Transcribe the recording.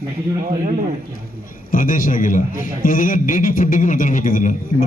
ಮೆಕ್ಕೆಜೋಳ ಖರೀದಿ ಮಾಡಕ್ಕೆ ಆಗಿಲ್ಲ. ಆದೇಶ ಆಗಿಲ್ಲ. ಇದೀಗ DD ಫುಡ್ಡಿಗೆ ಮಾತಾಡ್ಬೇಕು ಇದನ್ನ.